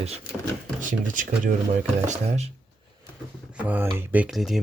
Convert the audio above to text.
Şimdi çıkarıyorum arkadaşlar. Vay, beklediğim.